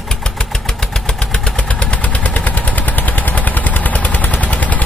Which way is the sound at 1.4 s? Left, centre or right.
Left.